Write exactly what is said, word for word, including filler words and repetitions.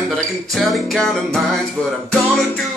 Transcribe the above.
But I can tell he kinda minds, but I'm gonna do.